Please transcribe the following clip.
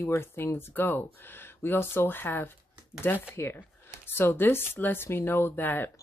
Where things go. We also have death here. So this lets me know that